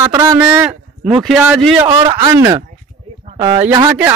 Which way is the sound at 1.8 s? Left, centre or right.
Centre.